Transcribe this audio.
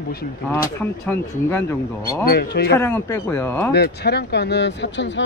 보시면 됩니다. 아, 3천 중간 정도. 네, 저희가 차량은 빼고요. 네, 차량가는 4,400.